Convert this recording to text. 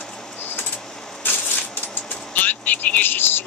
I'm thinking you should.